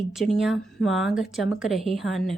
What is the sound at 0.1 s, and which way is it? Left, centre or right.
A woman's voice, centre.